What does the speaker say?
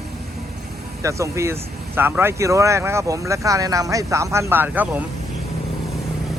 จะส่งฟรี 300 กิโลแรกนะครับผม และค่าแนะนำให้ 3,000 บาทครับผม